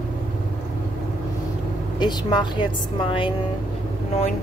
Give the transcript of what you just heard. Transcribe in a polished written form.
Ich mache jetzt mein 9.